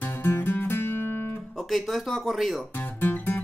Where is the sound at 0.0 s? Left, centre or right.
Left.